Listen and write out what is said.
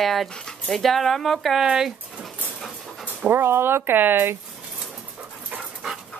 Dad. Say, Dad, I'm okay. We're all okay.